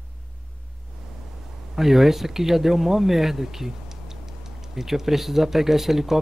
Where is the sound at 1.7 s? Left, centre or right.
Centre.